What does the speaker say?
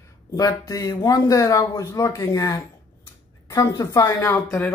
But the one that I was looking at, comes to find out that it